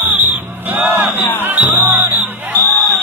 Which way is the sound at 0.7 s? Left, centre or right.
Right.